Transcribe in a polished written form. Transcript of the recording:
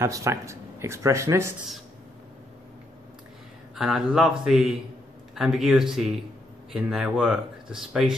Abstract expressionists, and I love the ambiguity in their work, the